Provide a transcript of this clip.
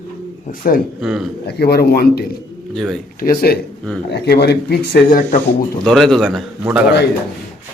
দেখছেন? একেবারে ওয়ান টেল। জি ভাই। ঠিক আছে, আর একেবারে বিগ সাইজের একটা কবুতর। ধরাই তো যায় না, মোটা কাটা। ধরাই যায় না।